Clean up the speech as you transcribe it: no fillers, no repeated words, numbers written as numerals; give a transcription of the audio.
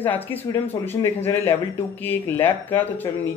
आज की इस वीडियो में सॉल्यूशन देखने जा रहे हैं लेवल 2 की एक लैब का। तो चलो।